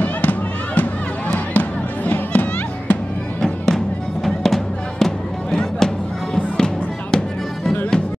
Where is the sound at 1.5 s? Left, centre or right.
Left.